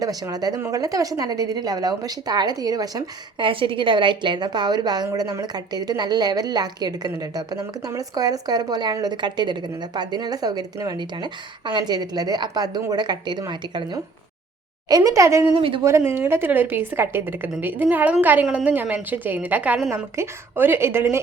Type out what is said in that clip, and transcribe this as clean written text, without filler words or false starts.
വശങ്ങൾ, അതായത് മുകളിലത്തെ വശം നല്ല രീതിയിൽ ലെവലാവും, പക്ഷേ താഴത്തെ ഈ ഒരു വശം ശരിക്കും ലെവലായിട്ടില്ലായിരുന്നു. അപ്പോൾ ആ ഒരു ഭാഗം കൂടെ നമ്മൾ കട്ട് ചെയ്തിട്ട് നല്ല ലെവലിലാക്കി എടുക്കുന്നുണ്ട് കേട്ടോ. അപ്പോൾ നമ്മൾ സ്ക്വയർ സ്ക്വയർ പോലെയാണല്ലോ ഇത് കട്ട് ചെയ്തെടുക്കുന്നത്. അപ്പോൾ അതിനുള്ള സൗകര്യത്തിന് വേണ്ടിയിട്ടാണ് അങ്ങനെ ചെയ്തിട്ടുള്ളത്. അപ്പോൾ അതും കൂടെ കട്ട് ചെയ്ത് മാറ്റിക്കളഞ്ഞു. എന്നിട്ട് അതിൽ നിന്നും ഇതുപോലെ നീളത്തിലുള്ളൊരു പീസ് കട്ട് ചെയ്തെടുക്കുന്നുണ്ട്. ഇതിന്റെ അളവും കാര്യങ്ങളൊന്നും ഞാൻ മെൻഷൻ ചെയ്യുന്നില്ല, കാരണം നമുക്ക് ഒരു ഇതളിന്